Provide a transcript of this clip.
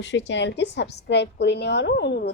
অবশ্যই চ্যানেলটি সাবস্ক্রাইব করে নেওয়ারও অনুরোধ।